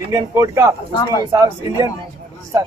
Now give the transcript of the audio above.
Indian court का, उसमें Indian.